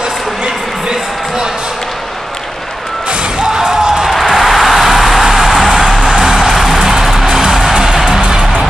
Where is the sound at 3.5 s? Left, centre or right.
Right.